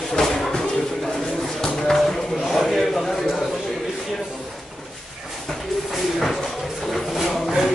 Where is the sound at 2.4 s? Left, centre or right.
Centre.